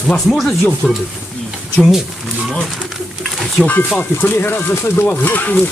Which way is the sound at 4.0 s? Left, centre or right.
Left.